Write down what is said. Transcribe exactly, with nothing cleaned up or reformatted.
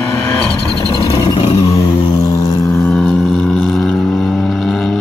(no speech)